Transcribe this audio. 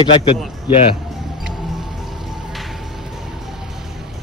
Like the, yeah.